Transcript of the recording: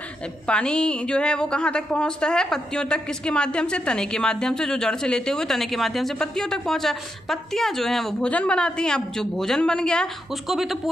पानी जो है वो कहाँ तक पहुँचता है? पत्तियों तक। किसके माध्यम से? तने के माध्यम से, जो जड़ से लेते हुए तने के माध्यम से पत्तियों तक पहुँचा। पत्तियाँ जो हैं वो भोजन बनाती हैं। अब जो भोजन बन गया है उसको भी तो।